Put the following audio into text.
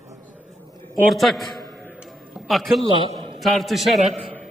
Ortak akılla tartışarak.